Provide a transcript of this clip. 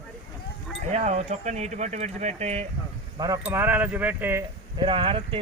అయ్యా, ఓ చొక్క నీటి బట్టు విడిచిపెట్టి మరొక మారాల చూపెట్టి మీరు హారతి.